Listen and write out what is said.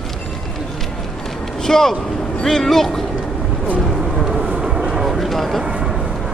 So we look.